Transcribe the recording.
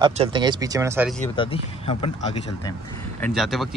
अब चलते हैं इस पीछे मैंने सारी चीज़ें बता दी, अपन आगे चलते हैं। एंड जाते वक्त।